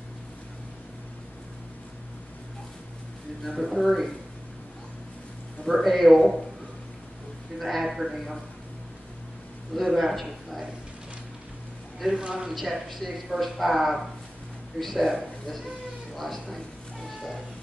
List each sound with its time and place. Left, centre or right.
3.4 s a woman's voice: centre
5.7 s a woman's voice: centre
7.5 s a woman's voice: centre
9.8 s a woman's voice: centre
12.1 s speech: centre
12.4 s a woman's voice: centre
17.1 s a sound: centre